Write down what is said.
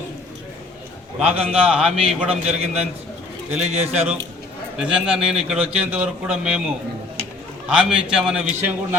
భాగంగా హామీ ఇవ్వడం జరిగిందని తెలియజేశారు. నిజంగా నేను ఇక్కడ వచ్చేంత వరకు కూడా మేము హామీ ఇచ్చామనే విషయం కూడా.